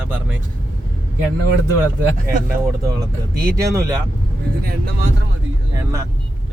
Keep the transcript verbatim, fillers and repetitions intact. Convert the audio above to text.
പറഞ്ഞേ. എണ്ണ കൊടുത്ത് വളർത്തുക. എണ്ണ കൊടുത്ത് വളർത്തുക, തീറ്റയൊന്നുമില്ല. ഇതിന് എണ്ണ മാത്രം മതി. എണ്ണ.